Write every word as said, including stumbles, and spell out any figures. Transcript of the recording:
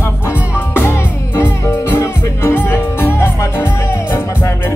Hey, hey, hey, That's my time. That's my time, ladies.